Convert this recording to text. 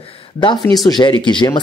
Daphne sugere que Gemma